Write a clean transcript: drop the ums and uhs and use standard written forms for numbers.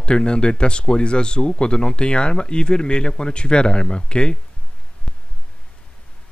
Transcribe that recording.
Alternando entre as cores azul quando não tem arma e vermelha quando tiver arma, ok?